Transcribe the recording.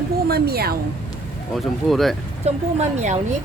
พู่มะเหมี่ยว โอ้ชมพู่ด้วย ชมพู่มะเหมี่ยวนี้